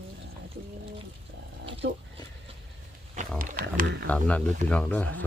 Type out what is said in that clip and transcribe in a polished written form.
สาธุ เอาตามนั้นเด้อพี่น้องเด้อ